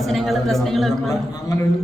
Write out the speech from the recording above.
പ്രശ്നങ്ങളൊക്കെ അങ്ങനെ ഒരു.